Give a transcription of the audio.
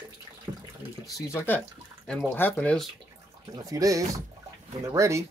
And you put the seeds like that. And what will happen is, in a few days, when they're ready,